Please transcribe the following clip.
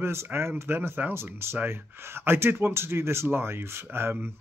And then 1,000. So I did want to do this live.